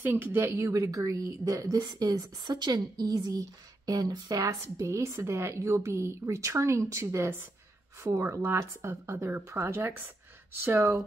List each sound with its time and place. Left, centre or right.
0.0 s speech: right
0.6 s speech: right
0.9 s speech: right
4.5 s a woman's voice: right